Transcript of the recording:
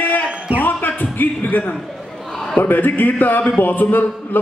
बहुत अच्छु गीत भी गंदन। पर भैजी, गीत तो आप भी बहुत सुंदर।